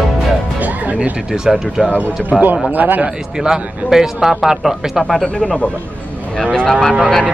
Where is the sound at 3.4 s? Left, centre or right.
Centre.